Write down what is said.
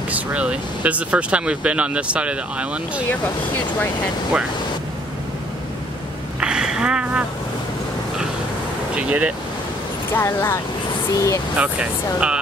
Really. This is the first time we've been on this side of the island. Oh, you have a huge white head. Where? Did you get it? It's got a lot. You can see it. Okay. So.